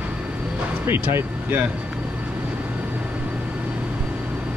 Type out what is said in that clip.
It's pretty tight. Yeah.